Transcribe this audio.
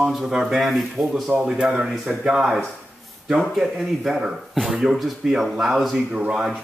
With our band, he pulled us all together and he said, guys, don't get any better or you'll just be a lousy garage